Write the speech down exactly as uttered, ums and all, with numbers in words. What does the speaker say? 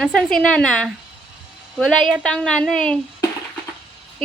Nasaan si Nana? Wala yata ang nana eh.